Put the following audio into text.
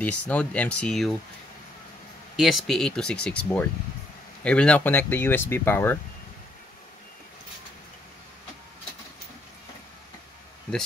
This NodeMCU ESP8266 board. I will now connect the USB power. The